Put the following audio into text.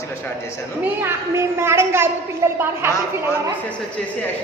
Start చేశాను. మీ madam గారు, పిల్లలు బాగా హ్యాపీ ఫీల్ అయ్యారా? మిస్సెస్ వచ్చేసి.